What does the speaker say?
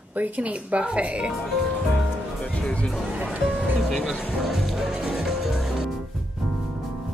All you can eat buffet.